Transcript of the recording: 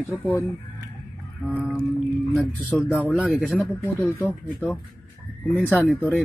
Microphone. Nagsusolda ako lagi kasi napuputol to. Ito. Kung minsan ito rin.